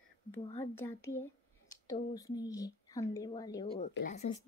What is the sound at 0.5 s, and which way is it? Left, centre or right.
A child's voice, centre.